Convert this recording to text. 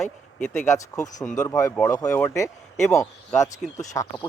এতে গাছ খুব সুন্দরভাবে বড় হয়ে ওঠে এবং গাছ কিন্তু শাখা।